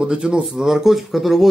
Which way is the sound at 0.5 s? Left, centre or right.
Centre.